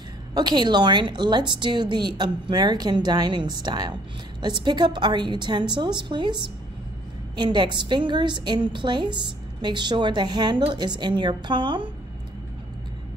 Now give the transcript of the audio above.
Okay, Lauren, let's do the American dining style. Let's pick up our utensils, please. Index fingers in place. Make sure the handle is in your palm.